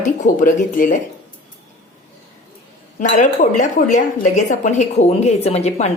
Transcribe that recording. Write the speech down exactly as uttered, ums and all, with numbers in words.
खोबरं घेतलेलं आहे. नारळ फोडल्या फोडल्या लगेच आपण हे खोवून घ्यायचं, म्हणजे पांढरं.